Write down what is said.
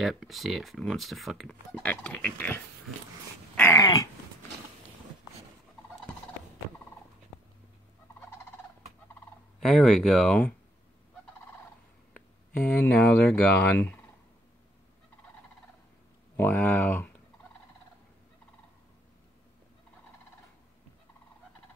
Yep, see if it wants to fucking... There we go. And now they're gone. Wow.